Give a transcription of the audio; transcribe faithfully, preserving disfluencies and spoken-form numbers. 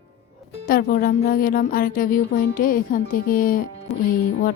তারপর আমরা গেলাম আরেকটা ভিউ পয়েন্টে। এখান থেকে এই।